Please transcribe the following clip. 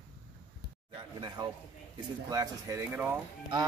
Is that going to help? Is his glasses hitting at all?